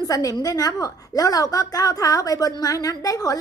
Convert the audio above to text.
สนิมด้วยนะเพราะแล้วเราก็ก้าวเท้าไปบนไม้นั้นได้ผล